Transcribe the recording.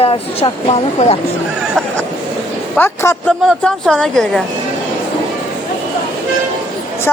Koyarsın, çakmağını koyarsın. Bak katlamalı tam sana göre.